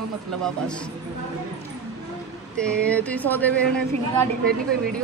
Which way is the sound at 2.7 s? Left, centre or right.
Centre.